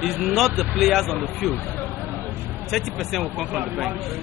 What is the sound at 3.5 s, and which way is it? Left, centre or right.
Speech, right.